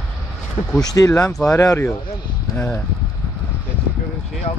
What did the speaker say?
Kuş değil lan, fare arıyor. Fare mi? He. Gerçek öyle şeyi al.